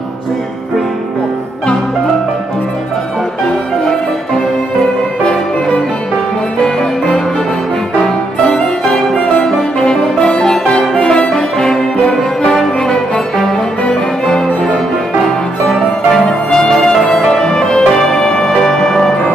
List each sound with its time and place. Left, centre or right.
8.8 s music: centre
11.6 s music: centre
16.2 s music: centre